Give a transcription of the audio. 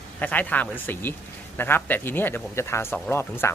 คล้ายๆทาเหมือนสีนะครับแต่ทีเนี้ยเดี๋ยวผมจะทา 2 รอบถึง